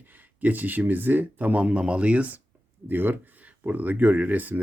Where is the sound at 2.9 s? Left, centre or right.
Right.